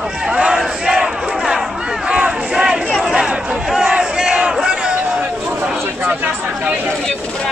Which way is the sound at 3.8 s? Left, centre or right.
Centre.